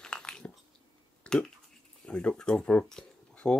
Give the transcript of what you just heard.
Yep. My duck's gone for a fall.